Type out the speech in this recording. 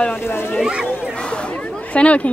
I don't do that again. 'Cause I know it can.